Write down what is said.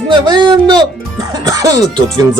Невинно. Тут він.